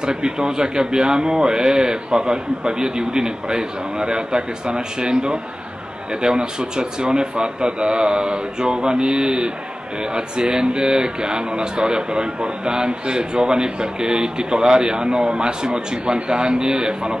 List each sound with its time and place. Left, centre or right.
0.0 s speech: centre